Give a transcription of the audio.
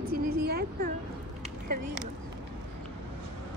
انتي اللي جاية عندنا حبيبه.